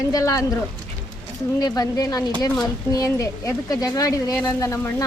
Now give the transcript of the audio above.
ಅಂಜಲ್ಲ ಅಂದರು. ಸುಮ್ಮನೆ ಬಂದೆ ನಾನು, ಇಲ್ಲೇ ಮಲ್ತೀನಿ ಅಂದೆ. ಎದಕ್ಕೆ ಜಗಳ ಆಡಿದ್ರೆ ಏನಂದ ನಮ್ಮಣ್ಣ.